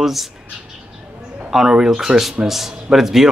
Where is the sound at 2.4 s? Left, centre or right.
Centre.